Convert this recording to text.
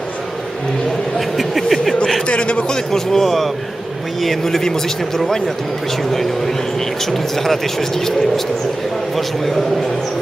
Ну, коктейлю не виходить, можливо, мої нульові музичні обдарування тому причиною. І якщо тут заграти щось дійсно, якусь таку важливу.